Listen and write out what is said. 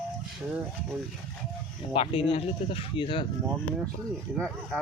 সে ওই পাটি নিয়ে আসলে তো শুয়ে থাকা। মগ নিয়ে আসলি এরা।